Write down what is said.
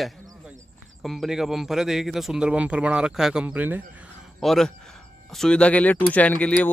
Company का bumper है, देखिए कितना सुंदर बम्पर बना रखा है कंपनी ने। और सुविधा के लिए टू चैन के लिए वो।